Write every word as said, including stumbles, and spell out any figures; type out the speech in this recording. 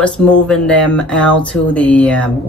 Was moving them out to the um,